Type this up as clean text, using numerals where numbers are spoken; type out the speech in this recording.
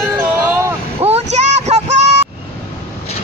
无家可归。